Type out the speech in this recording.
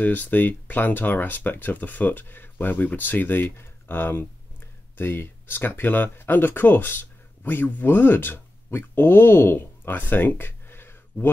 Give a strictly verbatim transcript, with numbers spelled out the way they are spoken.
Is the plantar aspect of the foot, where we would see the um, the scapula, and of course we would, we all, I think,